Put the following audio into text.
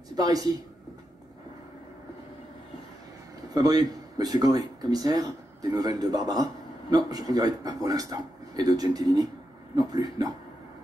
C'est par ici. Fabry. Monsieur Gori. Commissaire. Des nouvelles de Barbara? Non, je regrette pas pour l'instant. Et de Gentilini? Non plus, non.